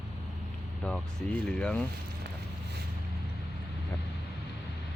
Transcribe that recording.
ดอกสีเหลืองนะครับ ครับ